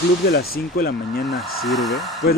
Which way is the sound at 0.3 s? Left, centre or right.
Left.